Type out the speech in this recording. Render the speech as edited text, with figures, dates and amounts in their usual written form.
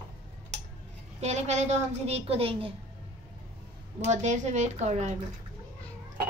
पहले पहले तो हम सिद्दीक को देंगे, बहुत देर से वेट कर रहा है वो।